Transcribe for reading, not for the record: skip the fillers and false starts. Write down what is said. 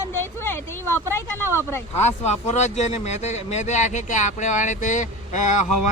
દે છે તે ઈ વપરાય કે ના વપરાય? ખાસ વાપરવા જ જોઈએ ને. મેં તે આખે કે આપણે વાણે તે હવા.